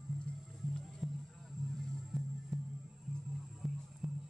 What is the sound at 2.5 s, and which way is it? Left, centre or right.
Music, centre.